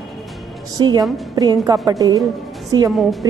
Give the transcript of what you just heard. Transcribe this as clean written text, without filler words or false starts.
CM Priyanka Patel, CMO.